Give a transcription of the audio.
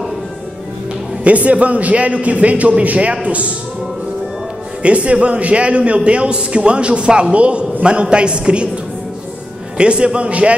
Esse evangelho que vende objetos, esse evangelho, meu Deus, que o anjo falou, mas não está escrito. Esse evangelho.